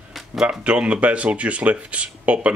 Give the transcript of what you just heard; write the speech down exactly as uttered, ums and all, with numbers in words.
That done, the bezel just lifts up and